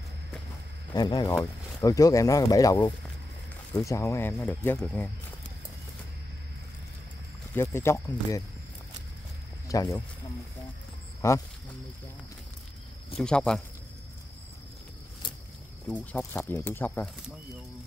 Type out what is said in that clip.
Em nói rồi, cửa trước em nó bể đầu luôn. Cửa sau em nó được vớt được nghe. Vớt cái chót ghê. Sao Vũ? 50k. Hả? 50k. Chú Sóc à? Chú Sóc sập gì chú Sóc ra. Mới vô.